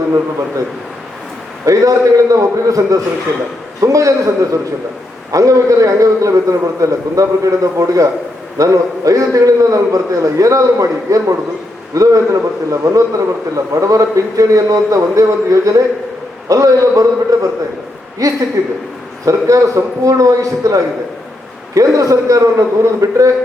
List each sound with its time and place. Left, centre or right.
1.6 s a man's voice: right